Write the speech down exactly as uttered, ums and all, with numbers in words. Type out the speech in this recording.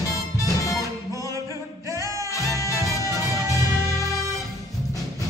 One more today.